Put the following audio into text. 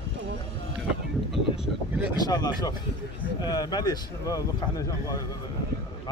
ان شاء الله. شوف، معليش، دوك إحنا.